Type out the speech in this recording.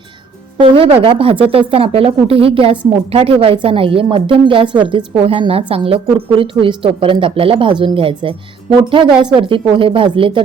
पोहे बघा भाजत असताना आपल्याला कुठेही गॅस मोठा ठेवायचा नाहीये, मध्यम गॅसवरतीच पोह्यांना चांगलं कुरकुरीत होईस तोपर्यंत आपल्याला भाजून घ्यायचं आहे. मोठ्या गॅसवरती पोहे भाजले तर